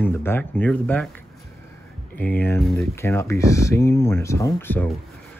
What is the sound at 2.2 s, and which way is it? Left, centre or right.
Speech, centre.